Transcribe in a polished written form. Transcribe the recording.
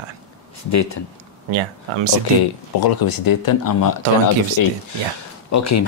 80. Yeah, ama Okay, 80% ama 10 out of 8. Yeah. Okay.